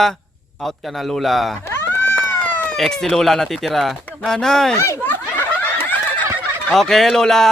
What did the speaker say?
Out ka na, Lola. Ex ni Lola natitira. Nanay! Okay, Lola.